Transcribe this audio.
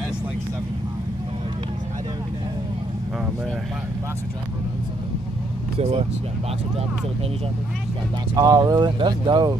That's like 7 times. All I get is, I don't know. Oh man. Boxer dropper on the other side. Said what? She got boxer dropper instead of panty dropper. She got boxer dropper. Oh really? That's dope.